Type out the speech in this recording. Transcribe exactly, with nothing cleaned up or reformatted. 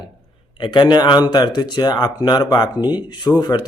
এখানে আনতা অর্থ হচ্ছে আপনার বা আপনি, শুফ অর্থ।